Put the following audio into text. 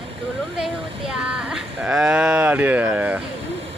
Kuv lub npe hu tias.